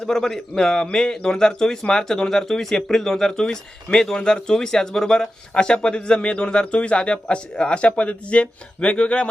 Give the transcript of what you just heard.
बरोबर मे 2024, मार्च 2024, एप्रिल 2024, मे 2024, याचबरोबर अशा पद्धतीचं मे 2024 आद्या अशा पद्धतीचे वेगवेगळ्या.